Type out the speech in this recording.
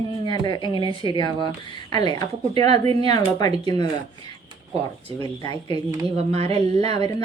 കഴിഞ്ഞാൽ എങ്ങനെയാണ് ശരിയാവുക, അല്ലേ? അപ്പോൾ കുട്ടികൾ അത് തന്നെയാണല്ലോ പഠിക്കുന്നത്. കുറച്ച് വലുതായി കഴിഞ്ഞ് ഇവന്മാരെല്ലാവരും.